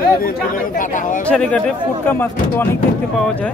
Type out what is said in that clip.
Fishery ঘাটে ফুটকা মাছ কিন্তু অনেক দেখতে পাওয়া যায়।